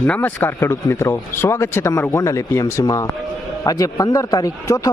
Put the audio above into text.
નમસ્કાર ખેડૂત મિત્રો, સ્વાગત છે તમારું ગોંડલ એપીએમસીમાં. આજે 15 તારીખ, ચોથો.